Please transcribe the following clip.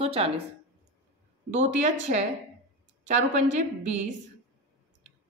40, 2 तिया 6, 4 पंजे 20।